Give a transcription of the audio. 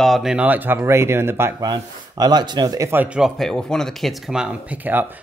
Gardening, I like to have a radio in the background. I like to know that if I drop it or if one of the kids come out and pick it up,